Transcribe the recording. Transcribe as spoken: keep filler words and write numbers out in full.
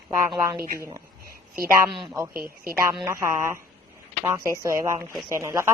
วางวางดีๆหน่อย สีดำโอเค สีดำนะคะ วางสวยๆวางสวยๆหน่อยแล้วก็